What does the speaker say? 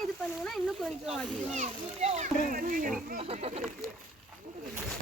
இது பண்ணீங்கன்னா இன்னும் கொஞ்சம் அதிகமாக வரும்.